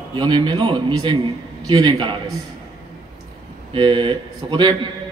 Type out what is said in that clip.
4年目の2009年からです。そこで。